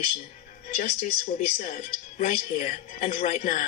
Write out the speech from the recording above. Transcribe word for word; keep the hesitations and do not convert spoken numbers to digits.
Justice will be served, right here and right now.